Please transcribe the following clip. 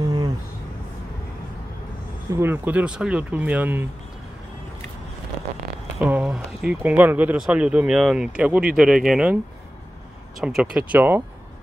이걸 그대로 살려두면, 이 공간을 그대로 살려두면 깨구리들에게는 참 좋겠죠.